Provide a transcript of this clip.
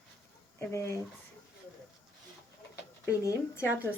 Evet. Benim tiyatro